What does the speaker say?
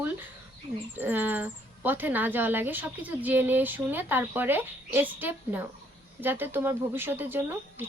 পথে না যাওয়া লাগে। সব কিছু জেনে শুনে তারপরে স্টেপ নাও, যাতে তোমার ভবিষ্যতের জন্য।